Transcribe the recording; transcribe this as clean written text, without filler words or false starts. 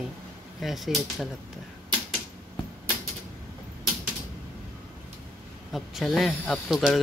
ऐसे ही अच्छा लगता है। अब चलें, अब तो गड़।